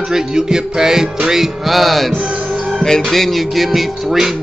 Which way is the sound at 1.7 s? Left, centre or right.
Centre.